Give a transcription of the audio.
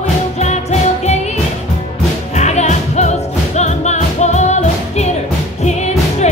Wheel drive tailgate. I got posters on my wall of Skinner, Kim.